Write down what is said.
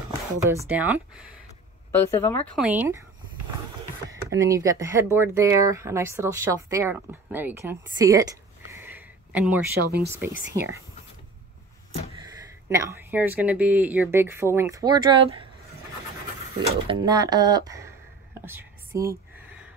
I'll pull those down. Both of them are clean. And then you've got the headboard there, a nice little shelf there. There you can see it. And more shelving space here. Now, here's going to be your big full-length wardrobe. We open that up. I was trying to see.